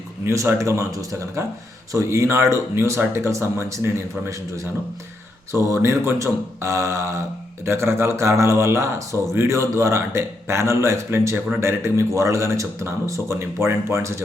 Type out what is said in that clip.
News article మనం చూస్తే కనుక, సో ఈనాడు న్యూస్ ఆర్టికల్ సంబంధించి నేను ఇన్ఫర్మేషన్ చూశాను. సో నేను కొంచెం రకరకాల కారణాల వల్ల సో వీడియో ద్వారా అంటే ప్యానల్లో ఎక్స్ప్లెయిన్ చేయకుండా డైరెక్ట్గా మీకు ఓరల్గానే చెప్తున్నాను. సో కొన్ని ఇంపార్టెంట్ పాయింట్స్.